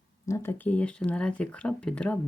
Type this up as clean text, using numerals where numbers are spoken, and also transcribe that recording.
Ну, такі є ще наразі кропі.